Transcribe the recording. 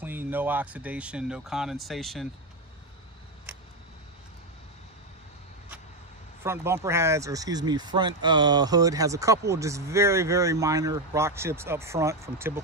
Clean, no oxidation, no condensation. Front bumper has, or excuse me, front hood has a couple of just very, very minor rock chips up front from typical.